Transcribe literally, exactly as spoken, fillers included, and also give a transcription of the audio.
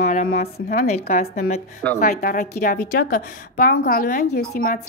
Մանրամասն, հա, ներկայացնեմ այդ խայտառակ իրավիճակը։ Պարոն Գալոյան, ես իմացա,